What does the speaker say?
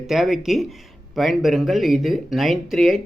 தேவைக்கு பயன்பெறுங்கள். இது 938.